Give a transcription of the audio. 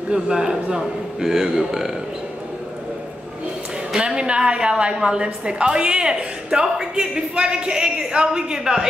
Good vibes only. Yeah, good vibes. Let me know how y'all like my lipstick. Oh yeah, don't forget before the cake, oh, we get no.